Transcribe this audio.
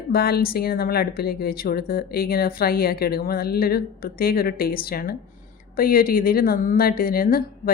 Balance ഇങ്ങനെ നമ്മൾ അടുപ്പിലേക്ക് വെച്ച് കൊടുത്ത് ഇങ്ങനെ ഫ്രൈ ആക്കി എടുക്കുമ്പോൾ നല്ലൊരു പ്രത്യേക ഒരു ടേസ്റ്റാണ്. അപ്പോൾ ഈ ഒരു രീതിയിൽ നന്നായിട്ട് ഇതിനെ ഒന്ന്